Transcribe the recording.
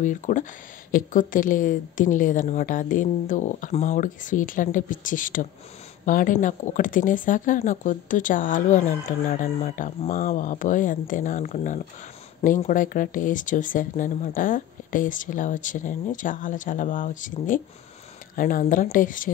వీడు కూడా ఎక్కువ తినలేదనమాట. అదేందో మా వాడికి స్వీట్లు అంటే పిచ్చి ఇష్టం. వాడే నాకు ఒకటి తినేసాక నాకు వద్దు చాలు అని అంటున్నాడు అనమాట. అమ్మా బాబోయ్ అంతేనా అనుకున్నాను. నేను కూడా ఇక్కడ టేస్ట్ చూసాను అనమాట. టేస్ట్ ఎలా వచ్చిందని చాలా చాలా బాగా వచ్చింది. అండ్ అందరం టేస్ట్.